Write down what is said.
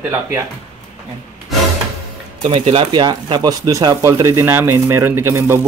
Tilapia. Ayan. Ito may tilapia. Tapos doon sa poultry din namin, meron din kaming babuyan.